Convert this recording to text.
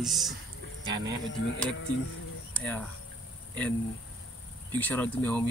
Ja, nee. We're doing acting. Yeah. And big shout out to my homie.